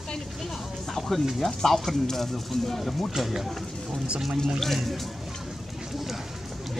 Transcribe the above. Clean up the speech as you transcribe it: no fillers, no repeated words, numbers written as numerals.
Saugen, ja? Saugen, also von der Mutter her. កូនសំញមួយទៀត។